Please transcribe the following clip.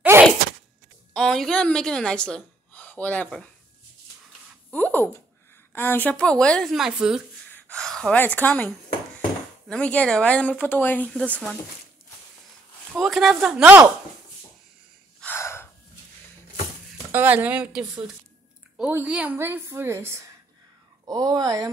Hey! Oh, you're gonna make it a nice little whatever. Ooh. Shepherd, where is my food? Alright, it's coming. Let me get it, alright? Let me put away this one. Oh, what can I have done? No! Alright, let me make the food. Oh yeah, I'm ready for this. Alright.